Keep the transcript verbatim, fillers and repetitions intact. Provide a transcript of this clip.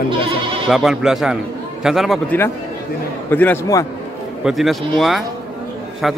delapan belasan. Jantan apa betina? Betina. Betina semua. Betina semua. Satu.